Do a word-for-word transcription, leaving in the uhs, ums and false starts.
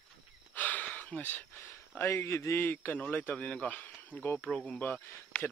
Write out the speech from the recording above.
ꯉꯁꯤ ꯑꯩꯒꯤꯗꯤ ꯀꯩꯅꯣ ꯂꯩꯇꯕꯅꯤꯅꯀꯣ, ꯒꯣꯄ꯭ꯔꯣꯒꯨꯝꯕ।